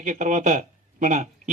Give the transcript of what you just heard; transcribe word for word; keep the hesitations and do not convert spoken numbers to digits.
తర్వాత మన.